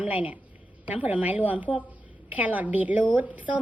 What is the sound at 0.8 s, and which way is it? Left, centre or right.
A woman's voice, right.